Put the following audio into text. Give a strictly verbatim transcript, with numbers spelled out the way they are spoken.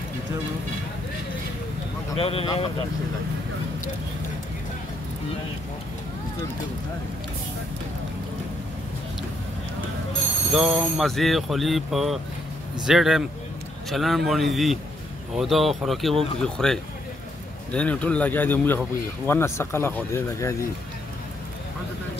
دا مزې خولي په زیډ ایم چلن باندې دي او دا خوراکي به پکې خوري. دا نه ټول لګیا دي، موږ خو پکې ونه سقله خو دی لګیا دي.